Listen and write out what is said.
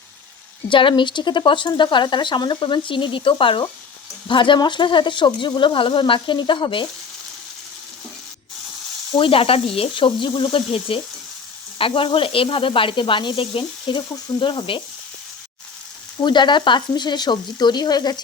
যারা মিষ্টি খেতে পছন্দ করো তারা সামান্য পরিমাণ চিনি দিতেও পারো। ভাজা মশলার সাথে সবজিগুলো ভালোভাবে মাখিয়ে নিতে হবে। পুঁই ডাঁটা দিয়ে সবজিগুলোকে ভেজে একবার হলে এভাবে বাড়িতে বানিয়ে দেখবেন, খেতে খুব সুন্দর হবে। পুঁই ডাঁটার পাঁচ মিশালি সবজি তৈরি হয়ে গেছে।